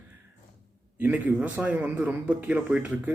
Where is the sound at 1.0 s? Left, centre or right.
Centre.